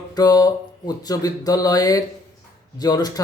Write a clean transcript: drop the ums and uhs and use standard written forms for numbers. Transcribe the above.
উচ্চ বিদ্যালয়ের যে অনুষ্ঠান।